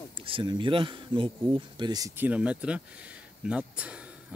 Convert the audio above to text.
Се намира на около 50 на метра над